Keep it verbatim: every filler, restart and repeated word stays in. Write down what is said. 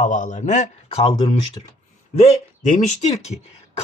Davalarını kaldırmıştır. Ve demiştir ki